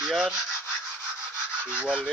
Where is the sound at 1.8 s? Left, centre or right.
Centre.